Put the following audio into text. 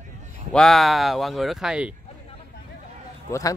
Wow, qua người rất hay của Thắng.